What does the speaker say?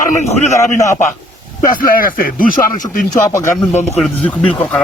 Garments ঘুরে দাঁড়াবি না আপা, প্যাঁচ লেগে গেছে 200 250 300 আপা গার্মেন্টস বন্ধ করে দিয়েছি বিল।